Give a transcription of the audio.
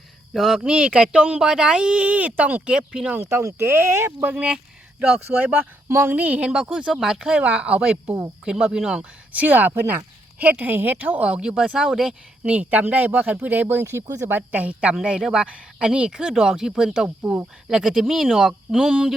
ดอกนี่ก็จ่งบ่ได้ ต้องเก็บพี่น้อง ต้องเก็บ เบิ่งแหน่ ดอกสวยบ่ หม่องนี่เห็นบ่ คุณสมบัติเคยว่าเอาไว้ปลูก เห็นบ่พี่น้อง เชื้อเพิ่นน่ะ เฮ็ดให้เห็ดเฮาออกอยู่บ่เซาเด้ นี่จำได้บ่ คันผู้ใดเบิ่งคลิปคุณสมบัติใจจำได้เด้อว่า อันนี้คือดอกที่เพิ่นต้องปลูก แล้วก็จะมีดอกหนุ่มอยู่